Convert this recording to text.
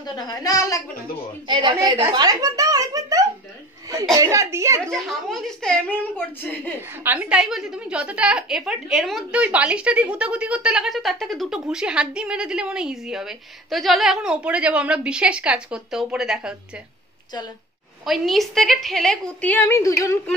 না হয় না, আর লাগবে না। এই দেখো, এই দেখো, আরেকবার দাও, আরেকবার দাও। এটা দিয়ে হামল দিস তো এমনি এমনি করছে। আমি তাই বলছি, তুমি যতটা এফর্ট এর মধ্যে ওই বালিশটা দিয়ে গুতাগুতি করতে লাগাচ্ছ, তার থেকে দুটো ঘুষি হাত দিয়ে মেরে দিলে মনে ইজি হবে। তো চলো এখন ওপরে যাবো আমরা বিশেষ কাজ করতে, ওপরে দেখা হচ্ছে। চলো। ওই নিচ থেকে ঠেলে গুতিয়ে আমি দুজন।